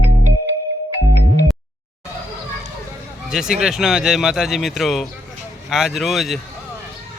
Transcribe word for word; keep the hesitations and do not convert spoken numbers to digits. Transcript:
જય શ્રી કૃષ્ણ, જય માતાજી મિત્રો. આજ રોજ.